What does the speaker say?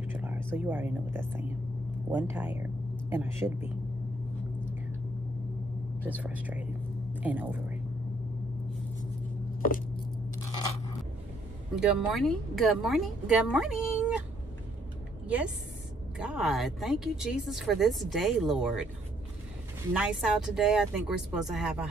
Extra large. So you already know what that's saying. Wasn't tired, and I should be. Just frustrated and over it. Good morning, good morning, good morning. Yes, God. Thank you, Jesus, for this day, Lord. Nice out today. I think we're supposed to have a